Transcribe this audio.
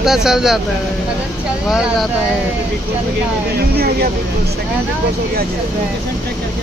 पता चल जाता है, पता चल जाता है। Big boss में गेम हो गया, big boss second big boss हो गया।